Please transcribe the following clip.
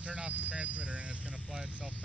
Turn off the transmitter and it's going to fly itself.